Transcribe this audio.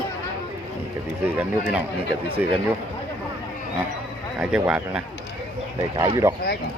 นี่ก็สิซื้อกันอยู่พี่น้อง นี่ก็สิซื้อกันอยู่ อ่ะ ขายจักบาทนะ ได้ขายอยู่ดอก